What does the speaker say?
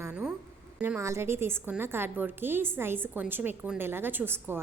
మనం ఆల్రెడీ తీసుకున్న కార్డ్బోర్డ్కి సైజు కొంచెం ఎక్కువ ఉండేలాగా చూసుకోవాలి.